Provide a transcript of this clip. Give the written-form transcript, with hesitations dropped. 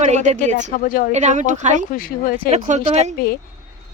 এইটা দিয়েছে। দেখাবো যে এটা আমি একটু খাই। খুশি হয়েছে এটা খুলতে হয়। পেয়ে।